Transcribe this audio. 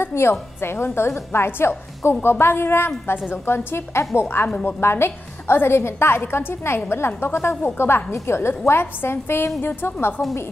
Rất nhiều, rẻ hơn tới vài triệu, cùng có 3 GB RAM và sử dụng con chip Apple A11 Bionic. Ở thời điểm hiện tại thì con chip này vẫn làm tốt các tác vụ cơ bản như kiểu lướt web, xem phim, YouTube mà không bị.